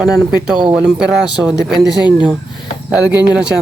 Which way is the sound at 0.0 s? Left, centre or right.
Centre.